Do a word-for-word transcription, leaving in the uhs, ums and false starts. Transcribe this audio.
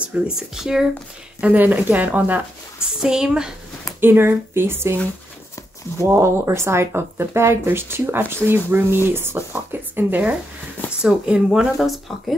It's really secure. And then again, on that same inner facing wall or side of the bag, there's two actually roomy slip pockets in there. So in one of those pockets,